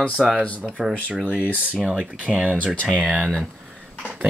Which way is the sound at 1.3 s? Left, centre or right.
Centre.